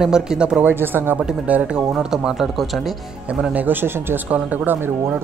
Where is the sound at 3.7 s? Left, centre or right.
Right.